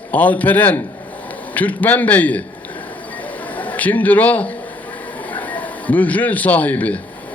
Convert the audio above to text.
Alperen Türkmen Bey'i. Kimdir o? Mührün sahibi.